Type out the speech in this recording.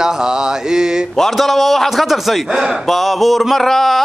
Waar dalaba waxaad ka tagtay baabuur.